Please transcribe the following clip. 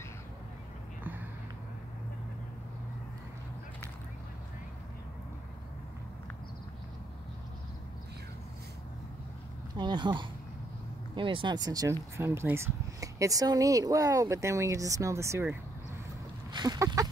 I know. Maybe it's not such a fun place. It's so neat. Whoa, but then we get to smell the sewer.